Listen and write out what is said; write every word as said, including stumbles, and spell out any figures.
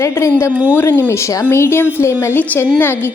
ಎರಡರಿಂದ ಮೂರು ನಿಮಿಷ ಮೀಡಿಯಂ ಫ್ಲೇಮಲ್ಲಿ ಚೆನ್ನಾಗಿ.